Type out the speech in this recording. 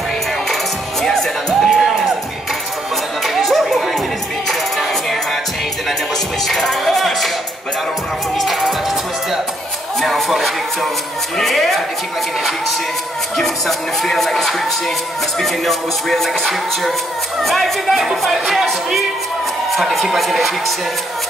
Yeah, I said I love the that's a bit much, but for the love of this dream, I hit this bitch up. Now I'm hearing how I changed and I never switched up. Switched up, but I don't run from these problems, I just twist up. Now I'm falling victim. Yeah. Try to kick like an addiction. Give them something to feel like a scripture. Now speaking on what's real like a scripture. Дайте, дайте поддержки. Hard to kick like an addiction.